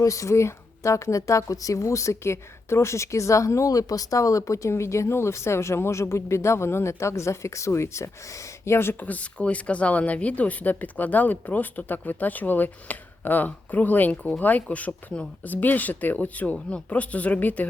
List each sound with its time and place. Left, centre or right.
0.0 s speech: left; by 17.7 s centre